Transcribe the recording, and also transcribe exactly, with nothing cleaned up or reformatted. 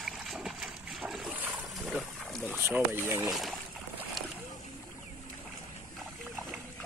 Bangsa wayang.